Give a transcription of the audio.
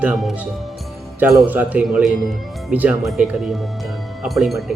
મળશે. ચાલો સાથે મળીને બીજા માટે કરીએ મતદાન, આપણી માટે.